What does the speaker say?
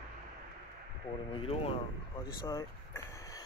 これも色がアジサイ。